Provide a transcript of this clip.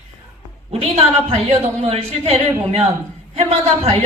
우리나라 반려동물 실태를 보면 해마다